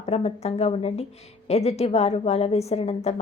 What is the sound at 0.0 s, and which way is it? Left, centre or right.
A woman's voice, left.